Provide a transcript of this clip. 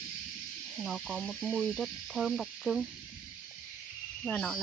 Nó có một mùi rất thơm đặc trưng và nó.